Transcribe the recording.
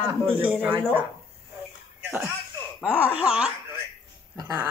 Mírenlo. Ajá.